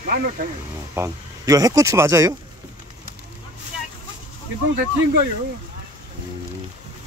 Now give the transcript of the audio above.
15,000원. 반. 이거 해고추 맞아요? 이 동생 뛴 거요.